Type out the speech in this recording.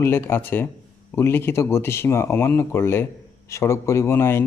উল্লেখ আছে, উল্লিখিত গতিসীমা অমান্য করলে সড়ক পরিবহন আইন।